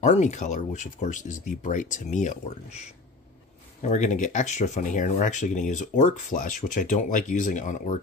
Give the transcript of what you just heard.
Army color, which of course is the bright Tamiya orange. And we're going to get extra funny here, and we're actually going to use Orc Flesh, which I don't like using on orc.